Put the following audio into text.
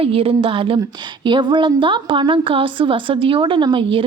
இருந்தாலும், எவ்வளோந்தான் பணம் காசு வசதியோடு நம்ம.